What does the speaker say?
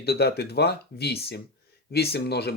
Додати 2 – 8. 8 множимо.